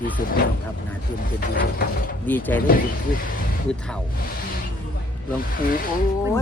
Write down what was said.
ที่สุดพี่น้องครับน่าตื่นเต้นที่สุด ดีใจที่สุดคือผู้เฒ่า หลวงปู่โอ้